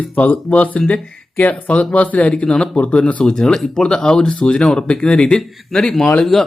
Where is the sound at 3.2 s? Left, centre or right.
Centre.